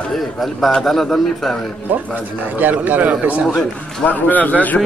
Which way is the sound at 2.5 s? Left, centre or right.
Right.